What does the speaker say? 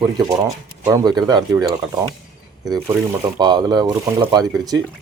பொரிக்க போகிறோம். குழம்பு வைக்கிறத அடுத்த வீடியோவில் காட்டுறோம். இது பொரியல் மட்டும் அதில் ஒரு பங்கில் பாதி பிரித்து.